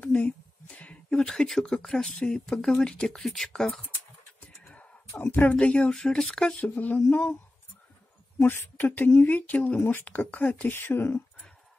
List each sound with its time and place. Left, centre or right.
0.0 s a sound: centre
1.1 s speech: centre
5.2 s speech: left
6.6 s speech: left
8.4 s speech: left